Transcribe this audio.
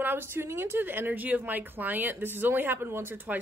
When I was tuning into the energy of my client, this has only happened once or twice.